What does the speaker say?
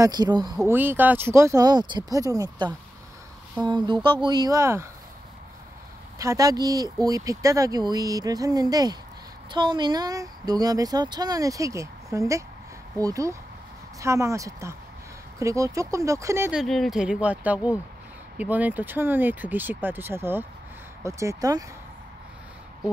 기로 오이가 죽어서 재파종했다. 노각오이와 다다기 오이, 백다다기 오이를 샀는데 처음에는 농협에서 1,000원에 3개, 그런데 모두 사망하셨다. 그리고 조금 더 큰 애들을 데리고 왔다고 이번엔 또 1,000원에 2개씩 받으셔서 어쨌든.